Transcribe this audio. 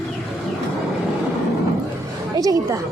এটা কিতা?